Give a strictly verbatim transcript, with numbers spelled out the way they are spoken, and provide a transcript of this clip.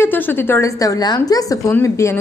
Të shëtitores Taulantia së fundmi bie në.